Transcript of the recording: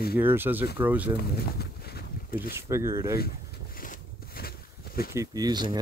Years as it grows in, they just figure it out. They keep using it.